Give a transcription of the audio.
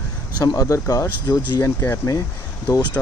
Some other cars जो GNCAP में 2 star.